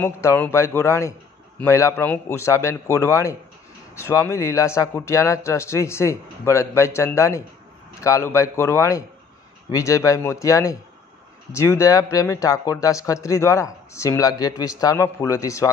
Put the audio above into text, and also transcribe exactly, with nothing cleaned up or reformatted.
પ્રમુખ તરુણભાઈ ગોરાણી, મહિલા પ્રમુખ ઉષાબેન કોડવાણી, સ્વામી લીલાશાહ કુટિયાના ટ્રસ્ટી શ્રી ભરતભાઈ ચંદાની, કાલુભાઈ કોરવાણી, વિજયભાઈ મોતિયાની, જીવદયા પ્રેમી ઠાકોરદાસ ખત્રી દ્વારા શિમલા ગેટ વિસ્તારમાં ફૂલોથી સ્વાગત.